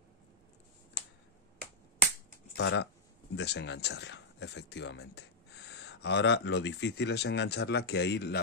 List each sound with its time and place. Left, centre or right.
2.5 s speech: left